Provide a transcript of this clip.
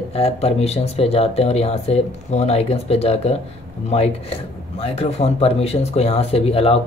App permissions पे जाते हैं और यहाँ से फ़ोन आइकन्स पे जाकर माइक्रोफोन परमिशंस को यहाँ से भी अलाउ।